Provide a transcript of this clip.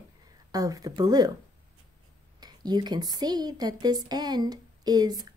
of the blue. You can see that this end is